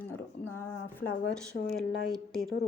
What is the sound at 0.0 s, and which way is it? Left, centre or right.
Speech, centre.